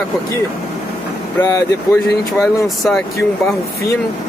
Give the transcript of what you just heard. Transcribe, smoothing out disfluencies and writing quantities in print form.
Aqui, pra depois a gente vai lançar aqui um barro fino.